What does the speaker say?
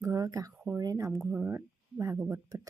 ঘৰৰ কাষৰে নামঘৰত ভাগৱত পাঠ।